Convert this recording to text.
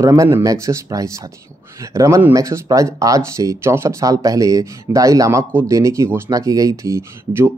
Ramon Magsaysay prize साथियों, Ramon Magsaysay prize आज से 64 साल पहले दलाई लामा को देने की घोषणा की गई थी, जो।